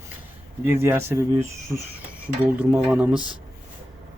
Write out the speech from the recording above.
Bir diğer sebebi su doldurma vanamız.